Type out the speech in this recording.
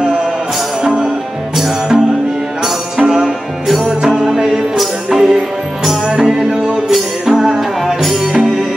त्यो जानै पर्ने हरेलो बेलाले।